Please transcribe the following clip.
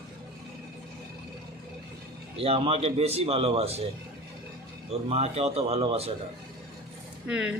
এ আমাকে বেশি ভালোবাসে, ওর মাকে অত ভালোবাসে না। হুম।